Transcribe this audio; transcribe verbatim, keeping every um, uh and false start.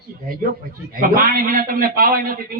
પછી જાયજો, પછી જાયજો. પણ પાણી વિના તમને પાવાય નથી.